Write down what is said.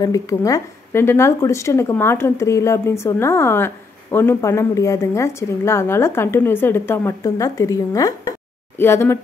ஆரம்பிக்குங்க. 2 நாள் குடிச்சிட்டு எனக்கு மாற்றம் தெரியல அப்படின்னு சொன்னால் ஒன்றும் பண்ண முடியாதுங்க, சரிங்களா? அதனால் கண்டினியூஸாக எடுத்தால் மட்டும்தான் தெரியுங்க. அது மட்டும்.